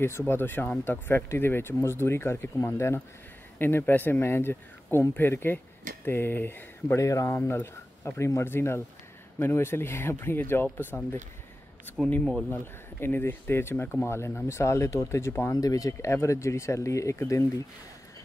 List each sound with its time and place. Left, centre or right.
0.3 s speech: left
7.0 s speech: left
12.4 s speech: left
15.5 s speech: left
15.9 s speech: left